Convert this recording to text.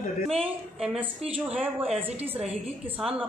में एमएसपी जो है वो as it is रहेगी। किसान।